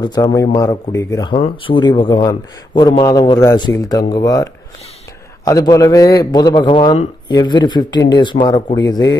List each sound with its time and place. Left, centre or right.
0.0 s speech: centre